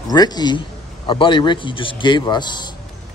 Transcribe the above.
Ricky, our buddy Ricky, just gave us